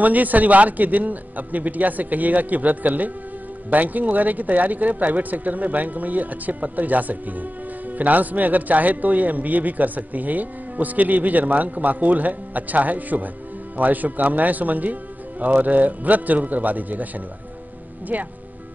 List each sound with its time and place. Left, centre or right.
0.0 s a man's voice: right
18.1 s a man's voice: right